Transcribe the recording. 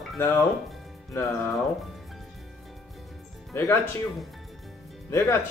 Não, não. Negativo. Negativo.